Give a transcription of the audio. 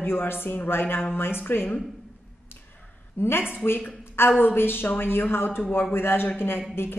You are seeing right now on my screen. Next week, I will be showing you how to work with Azure Kinect.